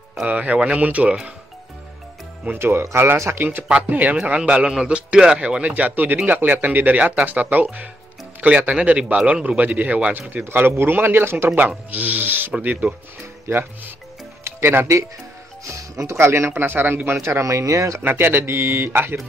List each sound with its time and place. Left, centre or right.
0.2 s speech: right
0.8 s speech: right
2.6 s speech: right
3.9 s speech: right
4.2 s speech: centre
10.4 s speech: right
11.9 s speech: right
12.5 s speech: centre
13.5 s speech: right
14.4 s music: right
15.6 s speech: right
18.0 s speech: right